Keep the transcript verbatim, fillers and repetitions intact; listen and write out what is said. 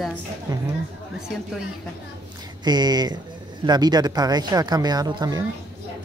Ujú. Me siento hija. Eh, ¿la vida de pareja ha cambiado también?